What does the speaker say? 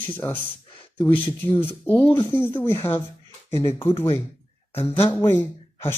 Teaches us that we should use all the things that we have in a good way, and that way